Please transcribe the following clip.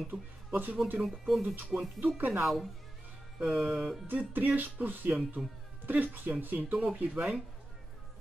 Vocês vão ter um cupom de desconto do canal de 3%. 3%, sim, estão a ouvir bem?